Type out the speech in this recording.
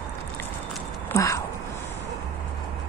Wow.